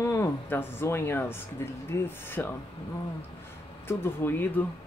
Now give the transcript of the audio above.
Das unhas, que delícia. Tudo ruído.